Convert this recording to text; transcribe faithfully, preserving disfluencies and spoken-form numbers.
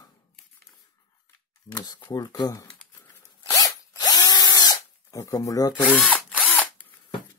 Насколько аккумуляторы.